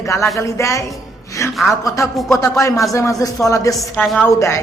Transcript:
গালাগালি দেয়, আর কথা কুকথা কয়, মাঝে মাঝে চলা দিয়ে স্যাঙাও দেয়।